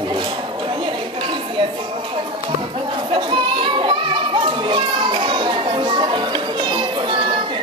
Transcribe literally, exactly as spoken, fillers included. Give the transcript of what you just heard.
A gyerekek a tűzijátékot. Nagyon jó.